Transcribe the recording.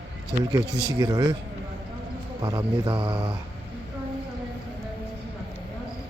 즐겨 주시기를 바랍니다.